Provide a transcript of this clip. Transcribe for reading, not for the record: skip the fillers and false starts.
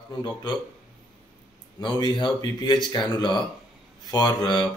Afternoon, doctor. Now we have PPH cannula for